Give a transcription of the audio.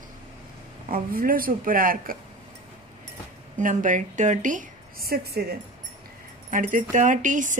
அவ்வளோ சூப்பராக இருக்குது. நம்பர் 36 இது. அடுத்து 37.